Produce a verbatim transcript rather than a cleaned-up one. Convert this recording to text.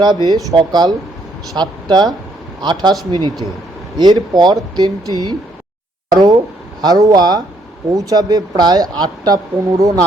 সকাল সাতটা আঠাশ মিনিটে। এরপর ট্রেনটি আরও হাড়োয়া পৌঁছাবে প্রায় আটটা পনেরো।